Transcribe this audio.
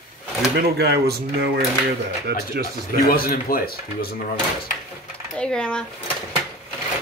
Your middle guy was nowhere near that. That's just as bad. He wasn't in place. He was in the wrong place. Hey, Grandma.